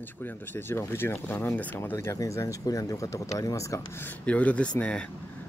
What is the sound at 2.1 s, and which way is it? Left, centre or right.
Speech, left.